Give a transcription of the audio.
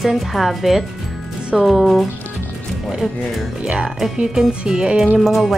Doesn't have it. So, if you can see, ayan yung mga